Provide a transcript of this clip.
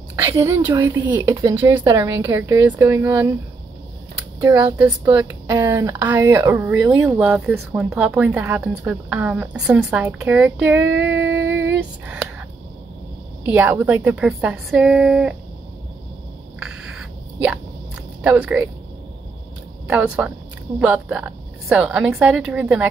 I did enjoy the adventures that our main character is going on throughout this book, and I really love this one plot point that happens with some side characters. Yeah, with like the professor. Yeah, that was great. That was fun. Loved that. So I'm excited to read the next